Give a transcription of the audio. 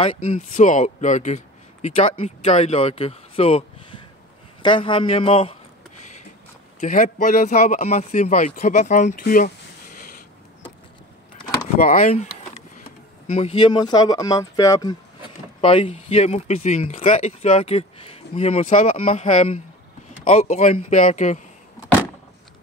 So aus, Leute. Die geht mich geil, Leute. So. Dann haben wir mal die Heckboiler sauber einmal sehen, weil Kofferraumtür. Vor allem muss hier mal sauber einmal färben, weil hier muss ein bisschen dreckig, Leute. Hier muss sauber einmal haben. Auch reinberge.